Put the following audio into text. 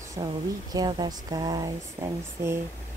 So we gathers, guys. Let me see.